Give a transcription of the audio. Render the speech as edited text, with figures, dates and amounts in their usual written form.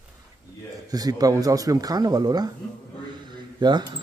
Das sieht bei uns aus wie im Karneval, oder? Ja?